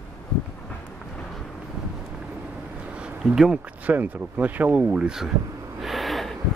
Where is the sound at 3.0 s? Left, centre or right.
Centre.